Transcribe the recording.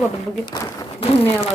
Bugün.